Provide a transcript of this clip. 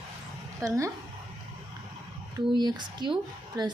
பாருங்கள், 2x cube plus.